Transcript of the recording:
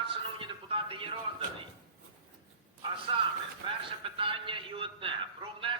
Шановні депутати, є розданий. А саме, перше питання і одне. Про внесення.